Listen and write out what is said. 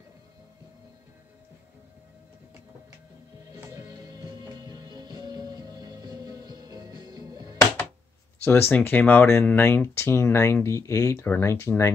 So this thing came out in 1998 or 1999.